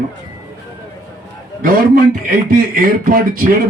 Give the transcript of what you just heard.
Government IT ఏర్పాటు చేయడం.